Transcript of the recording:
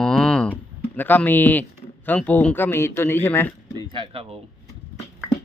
แล้วก็มีเครื่องปรุงก็มีตัวนี้ใช่ไหม นี่ใช่ครับผม